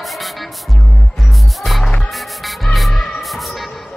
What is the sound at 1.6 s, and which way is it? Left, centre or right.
Music, centre.